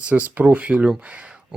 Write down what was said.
Це з профілем.